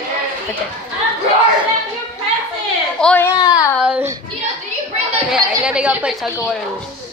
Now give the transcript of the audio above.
Okay. Oh yeah. Yeah, I'm gonna go play tug of war.